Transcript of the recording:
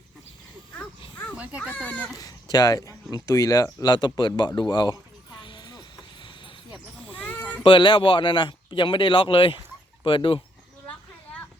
เหมือนกันกับตัวเนี้ย ใช่ มันตุยแล้ว เราต้องเปิดเบาะดูเอา อีกทางนึงลูกเสียบแล้วก็หมุนไปอีกทาง เปิดแล้วเบาะนะนะ ยังไม่ได้ล็อกเลย เปิดดู ดูล็อกให้แล้ว